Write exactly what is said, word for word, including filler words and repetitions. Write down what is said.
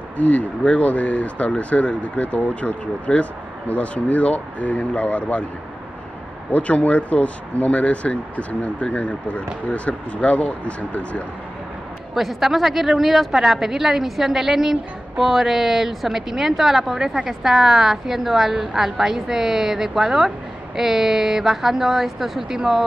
Y luego de establecer el decreto ocho ocho tres, nos ha sumido en la barbarie. Ocho muertos no merecen que se mantenga en el poder, debe ser juzgado y sentenciado. Pues estamos aquí reunidos para pedir la dimisión de Lenin por el sometimiento a la pobreza que está haciendo al, al país de, de Ecuador, eh, bajando estos últimos